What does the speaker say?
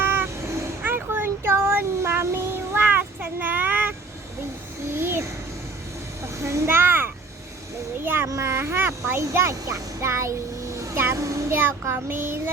ไอ้คนจนมามีวาสนา วิธี ฮอนด้า หรือยามาฮ่าไปได้จากใด จำเดียวก็มี